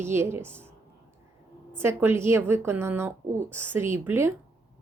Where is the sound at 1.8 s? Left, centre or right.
Centre.